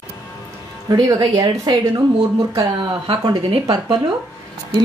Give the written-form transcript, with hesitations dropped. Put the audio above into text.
ನೋಡಿ, ಇವಾಗ ಎರಡು ಸೈಡನ್ನು ಮೂರು ಮೂರು ಹಾಕೊಂಡಿದ್ದೀನಿ. ಪರ್ಪಲು.